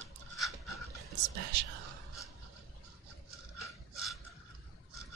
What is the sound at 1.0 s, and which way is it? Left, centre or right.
Whispering, right.